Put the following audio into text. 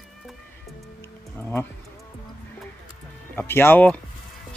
O. A piało?